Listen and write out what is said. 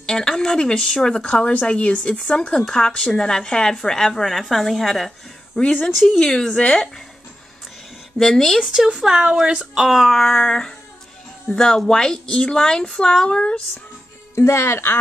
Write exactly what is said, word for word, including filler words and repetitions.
And I'm not even sure the colors I used. It's some concoction that I've had forever, and I finally had a reason to use it. Then these two flowers are the white Eline flowers that I